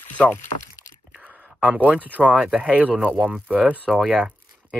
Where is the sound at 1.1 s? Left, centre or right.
Right.